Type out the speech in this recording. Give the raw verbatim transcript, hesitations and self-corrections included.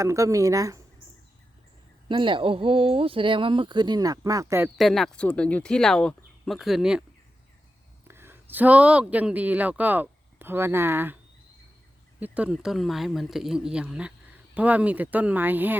ก็มีนะ นั่นแหละ โอ้โห แสดงว่าเมื่อคืนนี้หนักมาก แต่แต่หนักสุดน่ะอยู่ที่เราเมื่อคืนนี้ โชคยังดีเราก็ภาวนา ที่ต้นต้นไม้เหมือนจะเอียงเอียงๆนะ เพราะว่ามีแต่ต้นไม้แห้ง